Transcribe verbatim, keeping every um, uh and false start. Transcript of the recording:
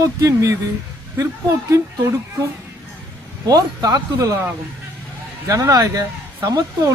முற்போக்கின் மீது பிற்போக்கின் தொடுக்கும் போர் தாக்குதலாகும். ஜனநாயக சமத்துவ.